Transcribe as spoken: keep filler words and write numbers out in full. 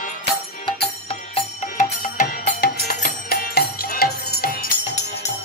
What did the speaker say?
(no speech)